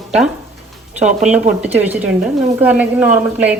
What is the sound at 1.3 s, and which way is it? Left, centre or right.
A woman's voice, centre.